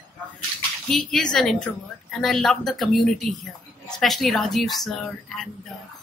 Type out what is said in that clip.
He is an introvert, and I love the community here, especially Rajiv sir and